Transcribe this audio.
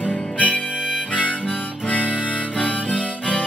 (no speech)